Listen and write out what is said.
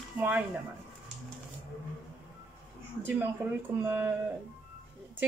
معينة. معناتها ديما نقول لكم.